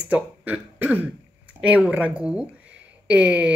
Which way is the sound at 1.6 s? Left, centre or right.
Centre.